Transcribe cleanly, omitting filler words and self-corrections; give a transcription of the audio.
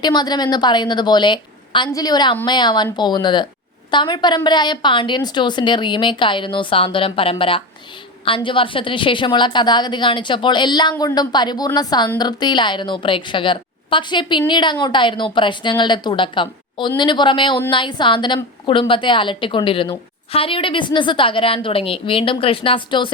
മധുരം എന്ന് പറയുന്നത് പോലെ അഞ്ജലി ഒരു അമ്മയാവാൻ പോകുന്നത്. തമിഴ് പരമ്പരയായ പാണ്ഡ്യൻ സ്റ്റോഴ്സിന്റെ റീമേക്ക് ആയിരുന്നു സാന്ത്വനം പരമ്പര. 5 വർഷത്തിന് ശേഷമുള്ള കഥാഗതി കാണിച്ചപ്പോൾ എല്ലാം കൊണ്ടും പരിപൂർണ സംതൃപ്തിയിലായിരുന്നു പ്രേക്ഷകർ. പക്ഷേ പിന്നീട് അങ്ങോട്ടായിരുന്നു പ്രശ്നങ്ങളുടെ തുടക്കം. ഒന്നിനു പുറമെ ഒന്നായി സാന്ത്വനം കുടുംബത്തെ അലട്ടിക്കൊണ്ടിരുന്നു. ഹരിയുടെ ബിസിനസ് തകരാൻ തുടങ്ങി. വീണ്ടും കൃഷ്ണ സ്റ്റോഴ്സ്.